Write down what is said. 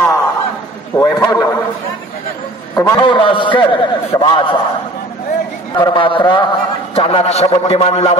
वैभव कुमार रासकर शबास. पर मात्र चाणाक्ष बुद्धिमान.